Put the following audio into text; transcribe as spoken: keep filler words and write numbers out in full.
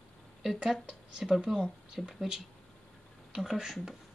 E quatre, c'est pas le plus grand, c'est le plus petit. Donc là, je suis bon.